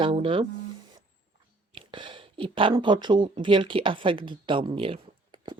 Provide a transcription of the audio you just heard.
Downa. I pan poczuł wielki afekt do mnie.